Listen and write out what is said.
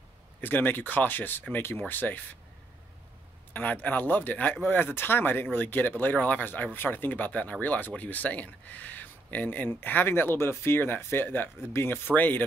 is going to make you cautious and make you more safe. And I loved it. At the time, I didn't really get it, but later on in life, I started thinking about that, and I realized what he was saying. And having that little bit of fear and that being afraid of